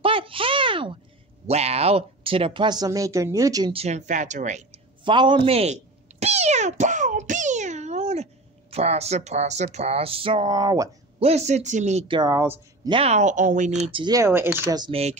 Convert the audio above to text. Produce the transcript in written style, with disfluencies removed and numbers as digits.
But how? Well, to the Puzzle Maker Nugentine Factory. Follow me. Pew, pew, pew. Puzzle, puzzle, puzzle. Listen to me, girls. Now all we need to do is just make